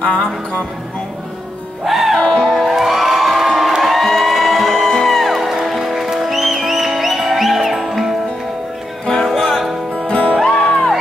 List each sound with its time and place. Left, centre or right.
0.0 s music: left
1.9 s music: centre
2.1 s music: centre
2.7 s music: centre
9.0 s music: centre
10.0 s music: left
10.5 s music: centre